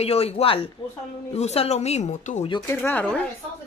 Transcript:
Ellos igual. Usan lo mismo. Usan lo mismo, tú. Yo qué raro, ¿eh?